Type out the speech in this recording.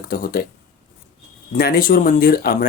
व्यक्त होते. ज्ञानेश्वर मंदिर आमराई.